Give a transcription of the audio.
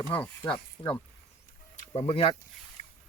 เฮาครับยำ ปลาหมึกยักษ์